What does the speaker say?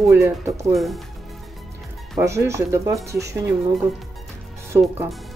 Более такое пожиже, добавьте еще немного сока.